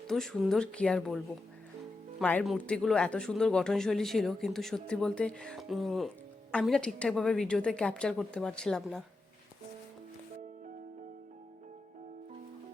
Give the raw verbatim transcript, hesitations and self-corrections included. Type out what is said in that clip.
এত সুন্দর কি আর বলবো, মায়ের মূর্তিগুলো এত সুন্দর গঠনশৈলী ছিল, কিন্তু সত্যি বলতে আমি না ঠিকঠাকভাবে ভিডিওতে ক্যাপচার করতে পারছিলাম না।